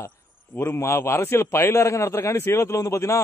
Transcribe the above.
ஒரு அரசியல் பயிலரங்கம் நடத்துறதுக்காண்டி சேலத்தில் வந்து பார்த்தீங்கன்னா.